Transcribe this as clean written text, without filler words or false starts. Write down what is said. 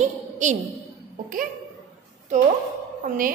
इन। Okay, तो हमने।